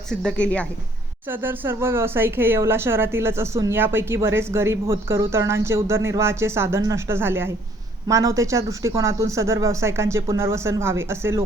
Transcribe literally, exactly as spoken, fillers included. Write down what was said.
सिद्ध केली आहे. सदर सर्व व्यावसायिक हे येवला शहरातीलच असून यापैकी बरेच गरीब होतकरू तरुणांचे उदरनिर्वाहाचे साधन नष्ट झाले आहे. मानवतेच्या दृष्टिकोनातून सदर व्यावसायिकांचे पुनर्वसन व्हावे, असे.